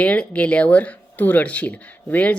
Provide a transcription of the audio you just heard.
वेळ गेल्यावर तू रडशील. वेळ.